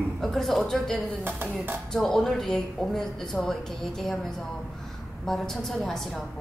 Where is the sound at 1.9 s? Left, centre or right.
Centre.